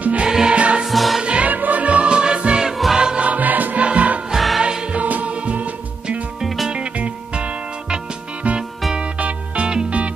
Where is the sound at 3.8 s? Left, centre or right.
Right.